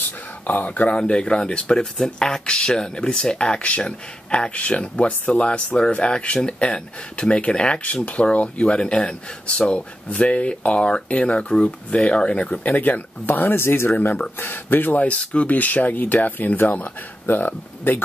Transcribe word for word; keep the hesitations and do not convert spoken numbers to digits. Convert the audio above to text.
Uh, grande, grandes. But if it's an action, everybody say action. Action. What's the last letter of action? N. To make an action plural, you add an N. So they are in a group, they are in a group. And again, van is easy to remember. Visualize Scooby, Shaggy, Daphne, and Velma. The, they